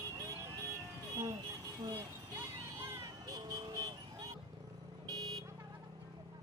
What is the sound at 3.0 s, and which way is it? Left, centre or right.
Vehicle, right.